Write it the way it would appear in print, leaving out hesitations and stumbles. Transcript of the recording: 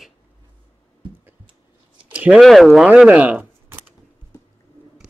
Carolina.